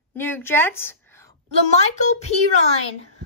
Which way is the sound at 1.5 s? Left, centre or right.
Left.